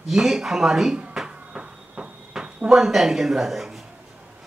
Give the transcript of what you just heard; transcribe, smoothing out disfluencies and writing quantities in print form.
ये हमारी 110 के अंदर आ जाएगी।